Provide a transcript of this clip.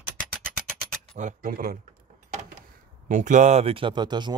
Voilà, on est pas mal. Donc là, avec la pâte à joint,